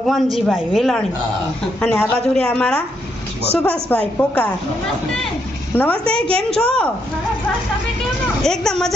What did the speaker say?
ભગવાનજીભાઈ વેલાણી અને આ બાજુ રહ્યા અમારા સુભાષભાઈ પોકાર. નમસ્તે, કેમ છો? એકદમ મજા.